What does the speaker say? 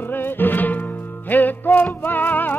recordar.